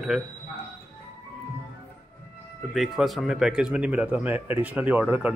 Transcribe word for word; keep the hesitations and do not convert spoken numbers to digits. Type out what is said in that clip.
है। तो ब्रेकफास्ट हमें पैकेज में नहीं मिला था, हमें एडिशनली ऑर्डर करना।